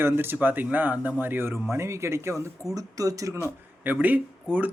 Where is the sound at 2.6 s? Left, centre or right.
Right.